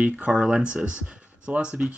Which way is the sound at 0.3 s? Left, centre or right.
Centre.